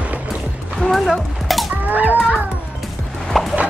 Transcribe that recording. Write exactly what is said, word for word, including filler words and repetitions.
Come on, go.